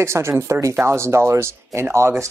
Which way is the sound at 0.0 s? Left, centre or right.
Right.